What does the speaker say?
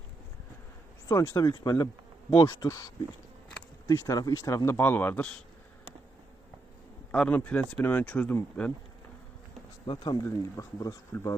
Sonuçta büyük ihtimalle boştur. Dış tarafı, iç tarafında bal vardır. Arının prensibini hemen çözdüm ben. Aslında tam dediğim gibi bakın burası full bal.